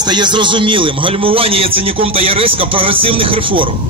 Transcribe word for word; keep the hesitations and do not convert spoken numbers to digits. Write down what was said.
Стає зрозумілим гальмування Яценюком та Яресько прогресивних реформ.